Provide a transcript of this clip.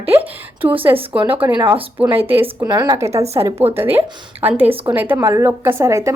చూసేసుకోండి. ఒక నేను half spoon అయితే వేసుకున్నాను, నాకైతే అది సరిపోతుంది. అంత వేసుకొని అయితే మళ్ళీ ఒక్కసారి అయితే.